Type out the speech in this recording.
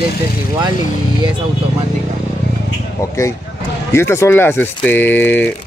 Lentes igual y es automática. Ok. Y estas son las,